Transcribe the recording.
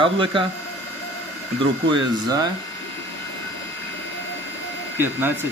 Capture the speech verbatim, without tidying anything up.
Равлика друкує за п'ятнадцять.